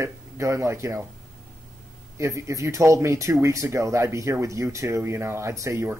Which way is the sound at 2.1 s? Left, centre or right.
Right.